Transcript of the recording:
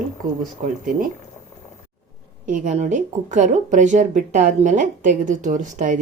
ಕೂಗಿಸ್ಕೊಳ್ತೀನಿ. ಈಗ ನೋಡಿ, cooker pressure ಬಿಟ್ಟಾದಮೇಲೆ ತೆಗೆದು ತೋರಿಸ್ತಾ ಇದ್ದೀನಿ.